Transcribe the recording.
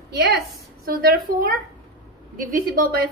Yes. So therefore, divisible by